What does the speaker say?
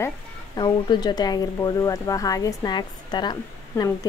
ಊಟದ ಜೊತೆ ಆಗಿರ್ಬೋದು ಅಥವಾ ಹಾಗೆ ಸ್ನ್ಯಾಕ್ಸ್ ಥರ ನಮ್ಗೆ.